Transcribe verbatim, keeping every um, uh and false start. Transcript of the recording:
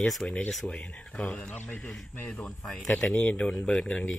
จะสวยเนื้อจะสวยนะก็ แต่เอิญว่าไม่ได้ไม่ได้โดนไฟ แต่แต่นี่โดน burn กำลังดี